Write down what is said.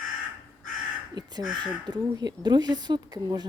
І це вже другі сутки, можна.